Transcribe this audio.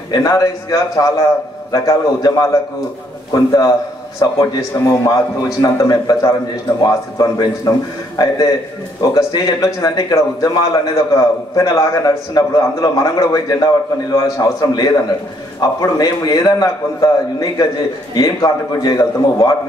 ఎన్ఆర్ఐస్గా చాలా రకాలుగా ఉద్యమాలకు కొంత సపోర్ట్ చేసినాము, మాకు వచ్చినంత మేము ప్రచారం చేసినాము, అస్తిత్వాన్ని పెంచినాము. అయితే ఒక స్టేజ్ ఎట్లా వచ్చిందంటే ఇక్కడ ఉద్యమాలు అనేది ఒక ఉప్పెనలాగా నడుస్తున్నప్పుడు అందులో మనం కూడా పోయి జెండా పట్టుకొని నిలవాల్సిన అవసరం లేదన్నట్టు. అప్పుడు మేము ఏదన్నా కొంత యునిక్గా ఏం కాంట్రిబ్యూట్ చేయగలుగుతామో, వాట్.